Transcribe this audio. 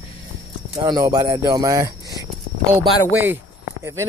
I don't know about that though, man. Oh, by the way, if any